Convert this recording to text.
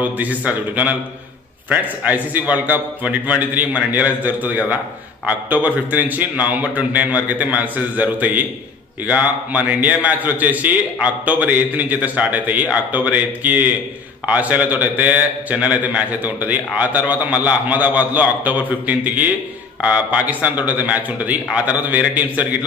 This is Raj YouTube channel. Friends, ICC World Cup 2023 మన ఇండియాలో అయితే జరుగుతుంది కదా. అక్టోబర్ 5 నుంచి నవంబర్ 29 వరకు అయితే మ్యాచెస్ జరుగుతాయి. ఇక మన ఇండియా మ్యాచ్లు వచ్చేసి అక్టోబర్ 8 నుంచి అయితే స్టార్ట్ అవుతాయి. అక్టోబర్ 8కి ఆస్ట్రేలియాతో అయితే చెన్నైలో అయితే మ్యాచ్ అయితే ఉంటుంది. ఆ తర్వాత మళ్ళీ అహ్మదాబాద్లో అక్టోబర్ 15కి పాకిస్తాన్ తోటి అయితే మ్యాచ్ ఉంటుంది. ఆ తర్వాత వేరే టీమ్స్ తోటి.